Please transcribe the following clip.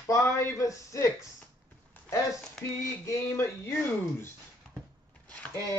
5-6 SP game used. And